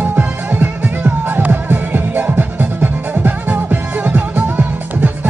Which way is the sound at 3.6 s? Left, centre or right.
Right.